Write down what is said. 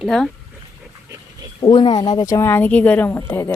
ऊन आहे ना, त्याच्यामुळे आणखी गरम होत आहे.